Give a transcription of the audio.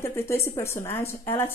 Interpretou esse personagem, ela